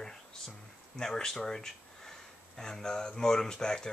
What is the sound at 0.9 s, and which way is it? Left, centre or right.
Speech, centre.